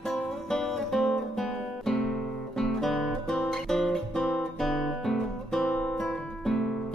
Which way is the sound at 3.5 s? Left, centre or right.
Centre.